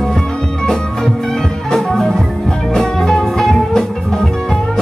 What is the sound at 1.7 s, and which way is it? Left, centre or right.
Music, centre.